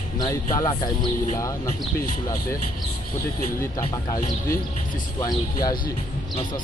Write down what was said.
Nan eta lakay mwen ye la, nan tout peyi sou latè, kote ke Leta pa ka rive, se sitwayen yo ki aji. Nan sans.